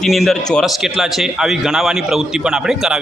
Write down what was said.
અંદર ચોરસ કેટલા છે, આવી ગણાવવાની પ્રવૃત્તિ પણ આપણે કરાવી.